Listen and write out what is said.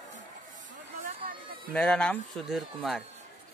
मेरा नाम सुधीर कुमार।